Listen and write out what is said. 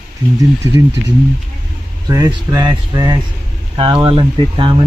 టిన్ టిన్ టిన్ టిన్. Fresh fresh fresh కావాలంటే comment.